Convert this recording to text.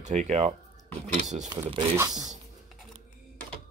Take out the pieces for the base.